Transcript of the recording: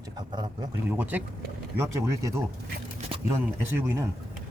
잭 받아놨고요. 그리고 요거 잭 유압잭 올릴 때도 이런 SUV는